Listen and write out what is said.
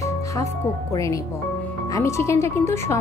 Half cook করে নেব। আমি চিকেনটা কিন্তু